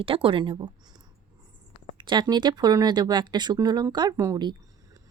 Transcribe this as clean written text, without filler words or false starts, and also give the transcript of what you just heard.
করে নেব। চাটনিতে ফোড়নে দেবো একটা শুকনো লঙ্কার মৌরি।